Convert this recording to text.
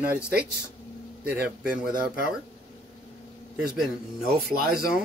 United States that have been without power. There's been no fly zone.